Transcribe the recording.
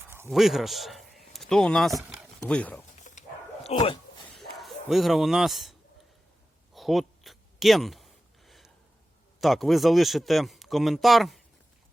Виграш. Хто у нас виграв? Ой. Виграв у нас Хоткен. Так, ви залишите коментар.